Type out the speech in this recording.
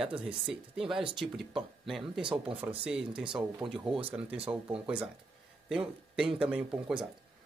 Altas receitas. Tem vários tipos de pão, né? Não tem só o pão francês, não tem só o pão de rosca, não tem só o pão coisado. Tem também o pão coisado.